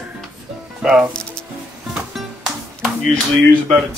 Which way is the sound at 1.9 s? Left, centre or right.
Centre.